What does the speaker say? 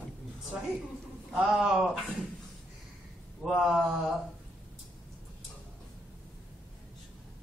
صحيح.